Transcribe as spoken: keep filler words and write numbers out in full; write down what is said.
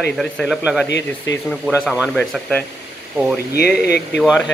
इधर सेल्फ लगा दी है जिससे इसमें पूरा सामान बैठ सकता है। और ये एक दीवार है।